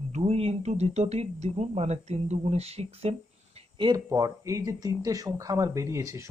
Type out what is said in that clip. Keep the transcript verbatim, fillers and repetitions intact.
দুই ইন্টু দ্বিতীয়টির দ্বিগুণ, মানে তিন দুগুণে সিক্স এম। এরপর এই যে তিনটে সংখ্যা আমার বেরিয়েছে।